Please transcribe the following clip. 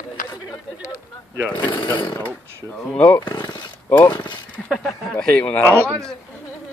Yeah, I think we got it. Oh, shit. Oh. Oh. I hate when that happens.